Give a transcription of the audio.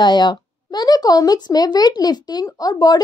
आया। मैंने कॉमिक्स में वेट लिफ्टिंग और बॉडी।